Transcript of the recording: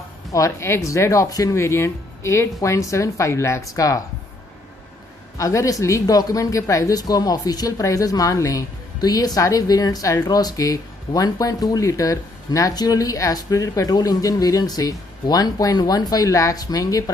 और XZ option variant 8.75 lakhs का। अगर इस लीक डॉक्यूमेंट के प्राइजेस को हम ऑफिशियल प्राइजेस मान लें तो ये सारे वेरिएंट्स अल्ट्रोज़ के 1.2 litre naturally aspirated petrol engine variant से 1.15 लैक्स महंगे।